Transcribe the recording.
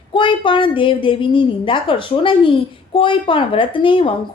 કોઈ પણ દેવદેવીની નિંદા કરશો નહીં. કોઈ પણ વ્રતને.